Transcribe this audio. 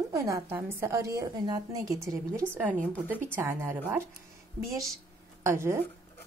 Ön addan mesela arıya ön ad ne getirebiliriz? Örneğin burada bir tane arı var. Bir arı.